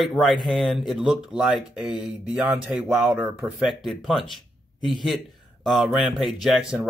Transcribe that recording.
Right hand, it looked like a Deontay Wilder perfected punch. He hit Rampage Jackson.